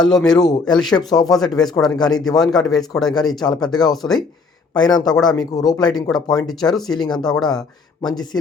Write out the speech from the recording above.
హాల్లో మీరు L shape sofa set వేసుకోవడానికి కానీ, దివాన్ కాట్ వేసుకోవడానికి కానీ చాలా పెద్దగా వస్తుంది. పైన అంతా కూడా మీకు రోప్ లైటింగ్ కూడా పాయింట్ ఇచ్చారు. సీలింగ్ అంతా కూడా మంచి.